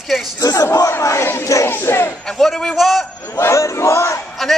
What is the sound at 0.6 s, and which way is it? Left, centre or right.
Battle cry, left.